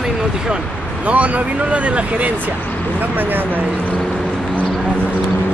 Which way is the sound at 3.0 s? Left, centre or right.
Right.